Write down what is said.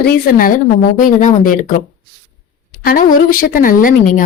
ரீசன்னால நம்ம மொபைலை தான் வந்து எடுக்கிறோம். ஆனா ஒரு விஷயத்த நல்லா நீங்க